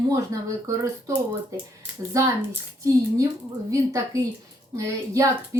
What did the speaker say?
Можна використовувати замість тінів. Він такий, як